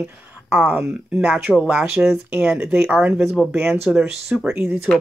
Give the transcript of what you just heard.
Natural lashes, and they are invisible bands, so they're super easy to